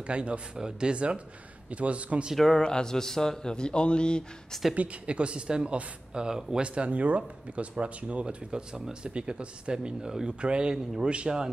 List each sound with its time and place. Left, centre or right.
0.0 s speech: right
0.6 s speech: right
0.9 s speech: right
2.5 s mantra: left
3.5 s a man's voice: left
5.0 s speech: right
6.6 s speech: right
8.5 s speech: right